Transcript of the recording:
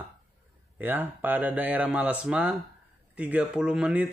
Ya, pada daerah melasma 30 menit.